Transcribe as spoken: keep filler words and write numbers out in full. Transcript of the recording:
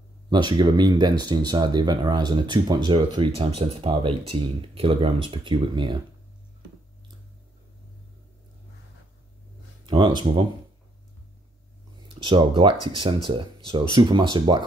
And that should give a mean density inside the event horizon of two point zero three times ten to the power of eighteen kilograms per cubic meter. All right, let's move on. So, galactic center. So, supermassive black